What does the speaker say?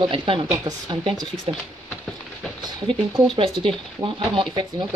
At the time I'm done, because I intend to fix them. Everything cold press today won't have more effect, you know.